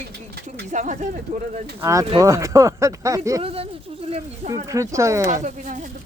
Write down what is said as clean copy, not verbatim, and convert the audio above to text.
좀 이상하잖아요. 돌아다니면서 아, 주술려면. 돌아다니. 돌아다니면서 주술려면 이상하잖아요. 저거 그렇죠, 예. 가서 그냥 핸드폰.